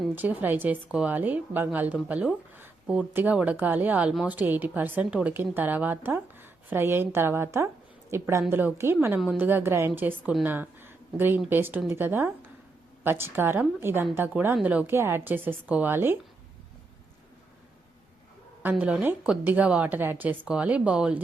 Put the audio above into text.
మంచిగా ఫ్రై చేసుకోవాలి. బంగాళదుంపలు పూర్తిగా ఉడకాలి. ఆల్మోస్ట్ 80% ఉడికిన తర్వాత, ఫ్రై అయిన తర్వాత ఇప్పుడు అందులోకి మనం ముందుగా గ్రైండ్ చేసుకున్న గ్రీన్ పేస్ట్ ఉంది కదా, పచ్చికారం, ఇదంతా కూడా అందులోకి యాడ్ చేసేసుకోవాలి. అందులోనే కొద్దిగా వాటర్ యాడ్ చేసుకోవాలి. బౌల్.